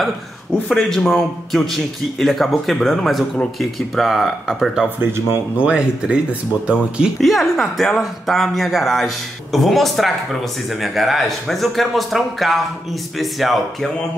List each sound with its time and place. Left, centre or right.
0.7 s a man's voice: centre
5.0 s speech: right
5.6 s speech: centre
7.2 s a man's voice: centre